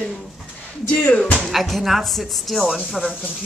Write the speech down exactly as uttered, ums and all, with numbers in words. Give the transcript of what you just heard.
Do. I cannot sit still in front of a computer.